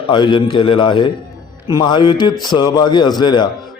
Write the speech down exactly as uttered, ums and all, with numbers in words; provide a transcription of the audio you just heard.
आयोजन केलेलं आहे. महायुतीत सहभागी असलेल्या.